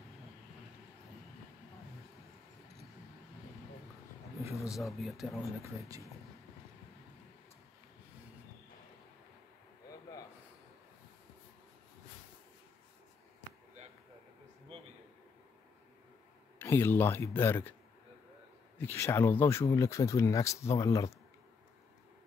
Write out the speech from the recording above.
شوف الزربية تاعو هنا كيف تجي. هي الله يبارك. ذيك يشعلوا الضوء، شوفوا لك فين تولي انعكس الضوء على الأرض.